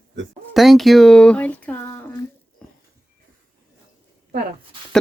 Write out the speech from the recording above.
Thank you. Welcome. Para.